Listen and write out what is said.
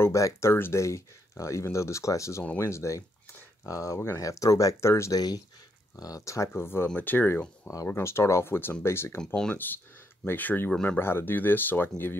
Throwback Thursday, even though this class is on a Wednesday. We're going to have Throwback Thursday type of material. We're going to start off with some basic components. Make sure you remember how to do this so I can give you